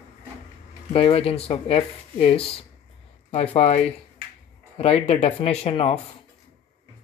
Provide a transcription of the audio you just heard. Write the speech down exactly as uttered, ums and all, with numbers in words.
Divergence of F is, now if I write the definition of